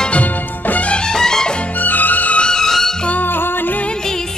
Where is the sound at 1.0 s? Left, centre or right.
Centre.